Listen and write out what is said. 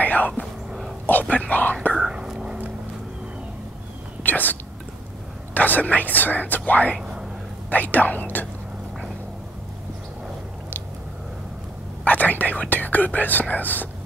Up open longer. Just doesn't make sense why they don't. I think they would do good business.